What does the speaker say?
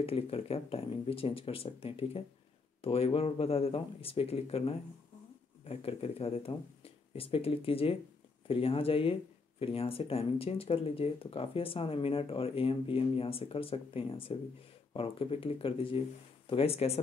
Click करके आप timing भी चेंज कर सकते हैं, ठीक है। तो एक बार और बता देता हूँ, इस पर क्लिक करना है, बैक करके दिखा देता हूँ। इस पर क्लिक कीजिए, फिर यहाँ जाइए, फिर यहाँ से टाइमिंग चेंज कर लीजिए। तो काफ़ी आसान है, मिनट और AM PM यहाँ से कर सकते हैं, यहाँ से भी, और ओके पे क्लिक कर दीजिए। तो गाइस कैसा